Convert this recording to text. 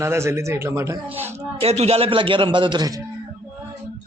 હતા શૈલી એટલા માટે. એ તું ચાલે પેલા ઘેર રમવા જતો રહે.